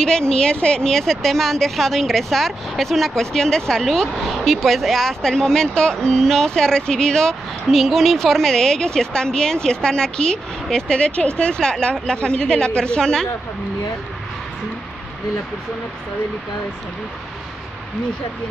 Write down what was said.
Ni ese tema han dejado ingresar, es una cuestión de salud y pues hasta el momento no se ha recibido ningún informe de ellos, si están bien, si están aquí. De hecho, usted es la familia de la persona. Yo soy la familiar, sí, de la persona que está delicada de salud. Mi hija tiene